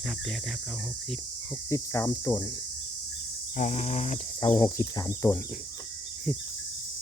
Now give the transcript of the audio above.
58 59 60 63 ต้น เสา 63 ต้น